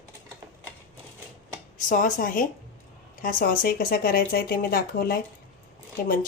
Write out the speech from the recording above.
Sauce आहे, हा सॉसही कसा करायचा आहे ते मी दाखवला आहे. हे.